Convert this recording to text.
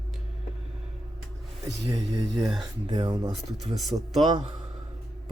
Є, де у нас тут висота?